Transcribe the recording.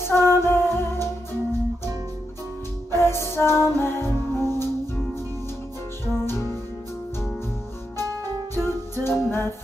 Bésame, bésame mucho. Toute ma